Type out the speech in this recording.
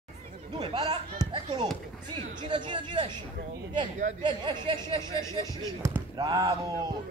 Due, para, eccolo. Sì, gira, gira, gira, esci. Vieni, vieni, esci, esci, esci, esci, esci. Bravo.